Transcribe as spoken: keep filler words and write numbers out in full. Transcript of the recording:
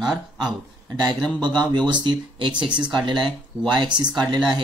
आहोत. डायग्राम बघा व्यवस्थित. एक्स ॲक्सिस काढलेला आहे, वाय ॲक्सिस काढलेला आहे.